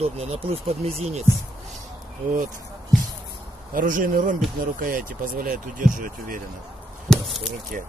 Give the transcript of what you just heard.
Удобно. Наплыв под мизинец. Вот. Оружейный ромбик на рукояти позволяет удерживать уверенно в руке.